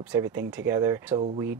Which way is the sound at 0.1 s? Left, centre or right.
Centre.